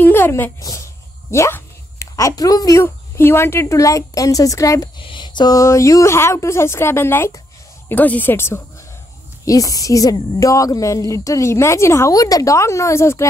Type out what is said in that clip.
Finger, man. Yeah, I proved you. He wanted to like and subscribe. So you have to subscribe and like because he said so. He's a dog, man. Literally. Imagine how would the dog know subscribe?